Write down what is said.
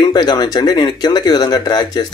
screen పై గమనించండి, నేను కిందకి ఈ విధంగా డ్రాగ్ చేస్తే